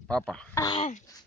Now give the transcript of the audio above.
Papa.